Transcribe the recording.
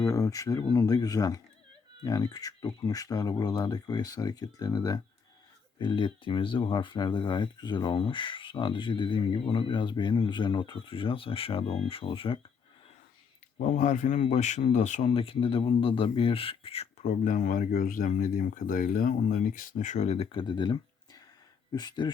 Ve ölçüleri bunun da güzel. Yani küçük dokunuşlarla buralardaki o S hareketlerini de belli ettiğimizde bu harfler de gayet güzel olmuş. Sadece dediğim gibi bunu biraz B'nin üzerine oturtacağız. Aşağıda olmuş olacak. Vav harfinin başında, sondakinde de bunda da bir küçük problem var gözlemlediğim kadarıyla. Onların ikisine şöyle dikkat edelim. Üstleri